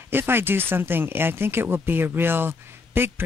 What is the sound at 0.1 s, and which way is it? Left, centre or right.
Speech, right.